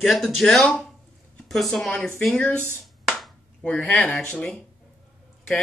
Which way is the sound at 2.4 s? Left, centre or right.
Left.